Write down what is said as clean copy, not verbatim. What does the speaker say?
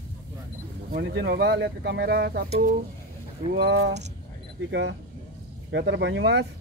Mohon izin Bapak lihat ke kamera, 1, 2, 3. Better Banyumas.